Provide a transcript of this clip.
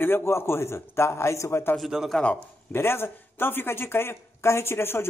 Alguma coisa, tá? Aí você vai estar ajudando o canal, beleza? Então fica a dica aí, carretilha show de